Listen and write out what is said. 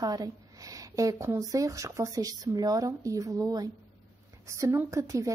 É com os erros que vocês se melhoram e evoluem. Se nunca tivessem